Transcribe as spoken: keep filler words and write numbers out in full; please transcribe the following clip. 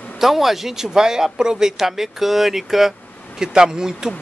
Então a gente vai aproveitar a mecânica, que tá muito